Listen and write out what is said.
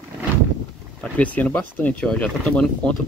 Tá crescendo bastante, ó. Já tá tomando conta.